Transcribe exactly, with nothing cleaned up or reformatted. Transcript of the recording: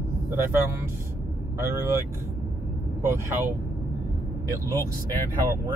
That I found. I really like both how it looks and how it works.